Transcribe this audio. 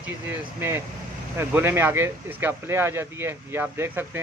चीज़ इसमें गोले में आगे इसका प्ले आ जाती है, ये आप देख सकते हैं।